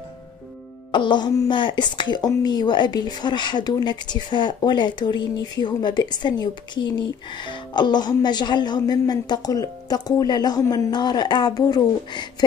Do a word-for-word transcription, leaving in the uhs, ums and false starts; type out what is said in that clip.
اللهم اسقي أمي وأبي الفرح دون اكتفاء، ولا تريني فيهما بئسا يبكيني. اللهم اجعلهم ممن تقول، تقول لهم النار اعبروا.